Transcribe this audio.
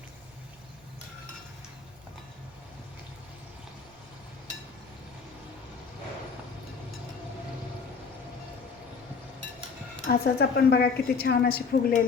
असंच आपण बघा किती छान असे फुगलेले.